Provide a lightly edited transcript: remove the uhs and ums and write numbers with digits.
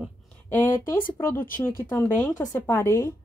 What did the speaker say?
Tem esse produtinho aqui também que eu separei.